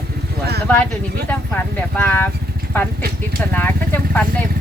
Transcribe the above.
เป็นตัว แต่ว่าเดี๋ยวนี้มีแต่ฝันแบบว่าฝันเป็นปริศนา ก็จั่งฝันได้